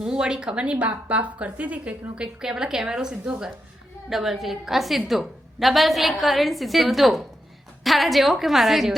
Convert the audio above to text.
હું વળી ખબર નહીં બાફ બાફ કરતી હતી કંઈકનું કંઈક કે પેલા કેમેરો સીધો કર, ડબલ ક્લિક. આ સીધો. ડબલ ક્લિક કરીને સીધો. સીધો. તારા જેવો કે મારા જેવો?